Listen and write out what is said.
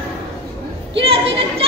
কিরে, তুই।